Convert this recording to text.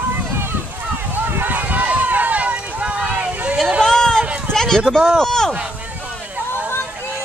Get the ball! Get the ball!